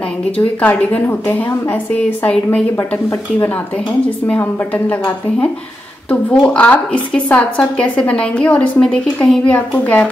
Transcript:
बनाएंगे। जो ये कार्डिगन होते हैं, हम ऐसे साइड में ये बटन पट्टी बनाते हैं जिसमें हम बटन लगाते हैं, तो वो आप इसके साथ साथ कैसे बनाएंगे। और इसमें देखिए कहीं भी आपको गैप